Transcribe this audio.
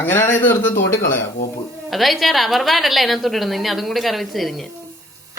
അങ്ങനെയാണെങ്കിൽ ഇത് എടുത്ത് തോട്ടിക്കളയാ കോപ്പ്. അതാ റബ്ബർ ബാൻഡ് അല്ല അതിനകത്തോട്ട് ഇടുന്നത്. ഇനി അതും കൂടി കറി വെച്ച് തരും ഞാൻ.